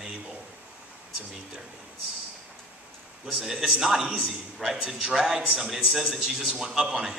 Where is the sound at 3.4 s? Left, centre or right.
Centre.